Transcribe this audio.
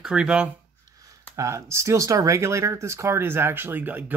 Kuriboh. Steel Star Regulator. This card is actually